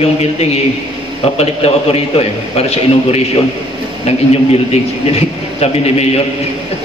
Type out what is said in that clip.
Yung building eh, papalit daw ako rito eh, para sa inauguration ng inyong building. Sabi ni Mayor.